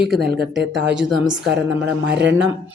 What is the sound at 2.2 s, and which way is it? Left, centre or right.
Speech, right.